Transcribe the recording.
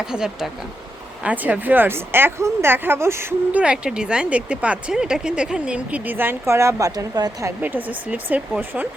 1000 টাকা। আচ্ছা ভিউয়ার্স, এখন দেখাবো সুন্দর একটা ডিজাইন দেখতে পাচ্ছেন। এটা কিন্তু এখানে নিমকি ডিজাইন করা, বাটন করা থাকবে। এটা হচ্ছে স্লিভসের পোর্শন।